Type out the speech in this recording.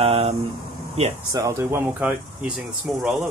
Yeah, so I'll do one more coat using the small roller.